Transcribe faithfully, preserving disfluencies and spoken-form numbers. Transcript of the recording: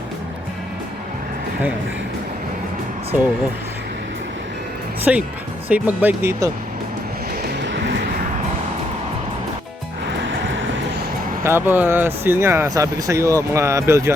So, safe. Safe magbike dito. Tapos, yun nga, sabi ko sa iyo, mga Belgian.